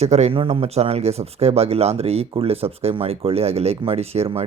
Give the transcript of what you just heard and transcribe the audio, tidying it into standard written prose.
ವೀಕ್ಷಕರೇ, ಇನ್ನೂ ನಮ್ಮ ಚಾನಲ್ಗೆ ಸಬ್ಸ್ಕ್ರೈಬ್ ಆಗಿಲ್ಲ ಅಂದರೆ ಈ ಕೂಡಲೇ ಸಬ್ಸ್ಕ್ರೈಬ್ ಮಾಡಿಕೊಳ್ಳಿ, ಹಾಗೆ ಲೈಕ್ ಮಾಡಿ, ಶೇರ್ ಮಾಡಿ.